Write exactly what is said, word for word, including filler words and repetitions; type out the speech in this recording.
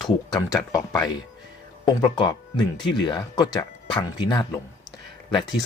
ถูกกำจัดออกไป องค์ประกอบหนึ่งที่เหลือก็จะพังพินาศลง และที่